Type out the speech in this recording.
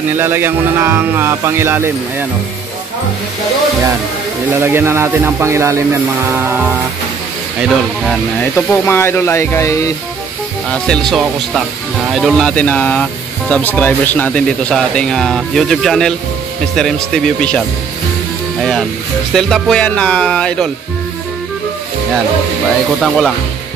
Nilalagyan ko na ng pangilalim. Ayan o. Ayan. Nilalagyan na natin ng pangilalim yan mga idol. Ayan. Ito po mga idol ay kay Celso Acosta. Idol natin na subscribers natin dito sa ating YouTube channel, Mr. M's TV Official. Ayan. Steel top po yan idol. Ayan. Paikutan ko lang.